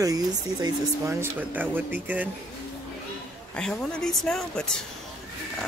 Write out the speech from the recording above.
I use these. I use a sponge, but that would be good. I have one of these now, but